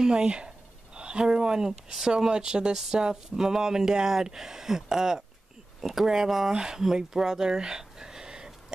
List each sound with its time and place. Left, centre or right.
0.0 s speech: right